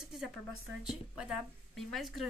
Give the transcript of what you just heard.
Se quiser pôr bastante, vai dar bem mais grande.